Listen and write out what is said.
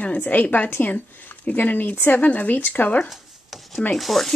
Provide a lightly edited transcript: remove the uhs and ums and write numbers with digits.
It's 8 by 10. You're going to need 7 of each color to make 14.